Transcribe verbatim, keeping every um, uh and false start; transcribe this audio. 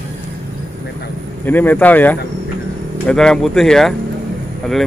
Metal. Ini metal ya. Metal yang putih ya. Ada.